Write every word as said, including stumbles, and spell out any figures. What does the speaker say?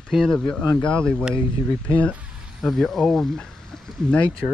Repent of your ungodly ways. You repent of your old nature.